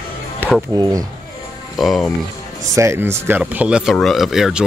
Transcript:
Purple satins, got a plethora of Air Jordan.